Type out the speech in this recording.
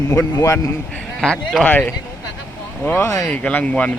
ม่วนๆ หักจ้อย โอ้ย กำลังม่วน